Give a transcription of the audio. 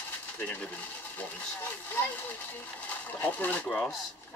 They don't live in warrens. The hopper in the grass.